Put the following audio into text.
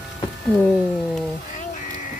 Oh.